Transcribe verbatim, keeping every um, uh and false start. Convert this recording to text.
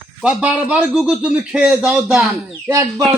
কয় বারবার গুগু তুমি খেয়ে যাও দান, একবার।